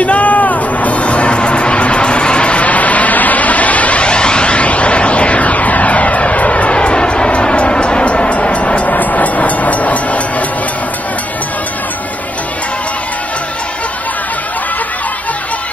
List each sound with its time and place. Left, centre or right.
0.0 s music: left